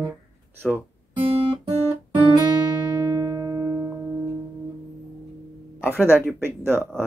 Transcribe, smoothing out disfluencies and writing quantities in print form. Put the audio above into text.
So after that you pick the